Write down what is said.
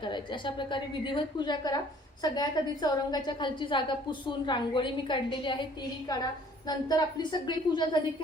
करायची. अशा प्रकारे विधिवत पूजा करा. सगळ्यात आधी चौरंगाच्या खालची जागा पुसून रांगोळी मी काढलेली आहे, तीही काढा. नंतर आपली सगळी पूजा झाली की.